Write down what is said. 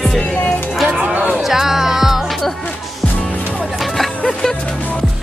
Ciao!